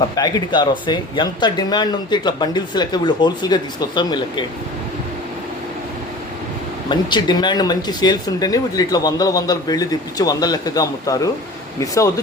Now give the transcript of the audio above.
Packet car వస్తాయి. ఎంత demand ఉంటే ఇట్లా బండిల్స్ లెక్క వీళ్ళు హోల్సేల్గా తీసుకొస్తారు. వీళ్ళకి మంచి డిమాండ్, మంచి సేల్స్ ఉంటేనే వీళ్ళు ఇట్లా వందల వందల బెళ్ళు తెప్పించి వందల లెక్కగా అమ్ముతారు. మిస్ అవ్వద్దు.